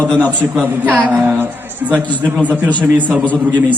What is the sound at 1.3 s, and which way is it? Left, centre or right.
Speech, right.